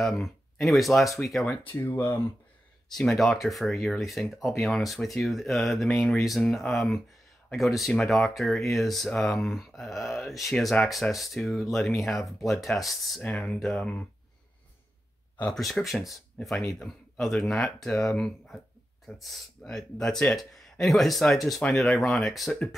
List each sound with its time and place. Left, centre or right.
0.0 s speech: centre
1.7 s speech: left
3.0 s speech: centre
15.5 s speech: centre